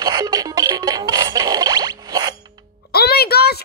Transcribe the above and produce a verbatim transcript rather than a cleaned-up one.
Oh my gosh!